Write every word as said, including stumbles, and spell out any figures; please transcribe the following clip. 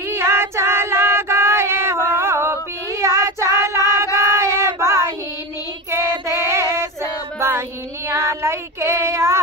पिया चला गए हो, पिया चला गए बहिनी के देश, बहिनिया लैके।